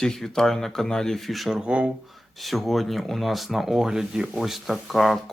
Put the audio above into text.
Всіх вітаю на каналі Fisher Go. Сьогодні у нас на огляді ось така